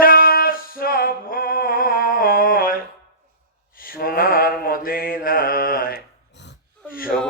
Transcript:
সব হয় সোনার মদিনায়।